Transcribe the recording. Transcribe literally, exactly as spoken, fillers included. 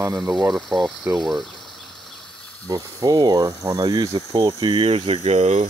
And the waterfall still works. Before, when I used the pool a few years ago,